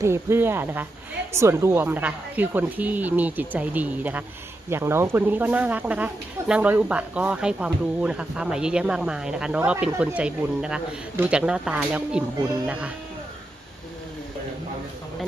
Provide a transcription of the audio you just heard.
เทเพื่อนะคะ ส่วนรวมนะคะ คือคนที่มีจิตใจดีนะคะ อย่างน้องคนนี้ก็น่ารักนะคะนั่งร้อยอุบะก็ให้ความรู้นะคะฟ้าใหม่เยอะแยะมากมายนะคะ น้องก็เป็นคนใจบุญนะคะ ดูจากหน้าตาแล้วอิ่มบุญนะคะ